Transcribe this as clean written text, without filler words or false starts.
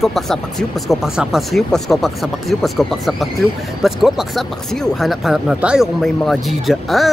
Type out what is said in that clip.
Paksa paksiw, Pasko paksa paksiw, Pasko paksa paksiw, Pasko paksa paksiw, Pasko paksa paksiw. Hanap-hanap na tayo kung may mga G dyan.